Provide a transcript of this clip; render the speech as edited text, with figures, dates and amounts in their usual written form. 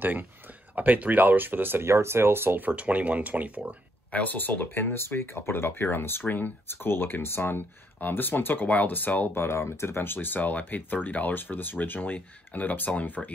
Thing. I paid $3 for this at a yard sale, sold for $21.24. I also sold a pin this week. I'll put it up here on the screen. It's a cool looking sun. This one took a while to sell, but it did eventually sell. I paid $30 for this originally, ended up selling for